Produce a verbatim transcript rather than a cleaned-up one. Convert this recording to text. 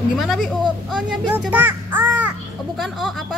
Gimana Bi? O, O-nya Bi? Coba. O. Oh, bukan O, apa?